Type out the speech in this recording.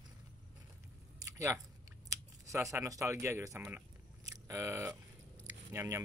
Ya, suasana nostalgia gitu sama nyam-nyam.